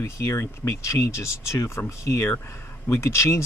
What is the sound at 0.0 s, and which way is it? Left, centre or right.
Speech, left.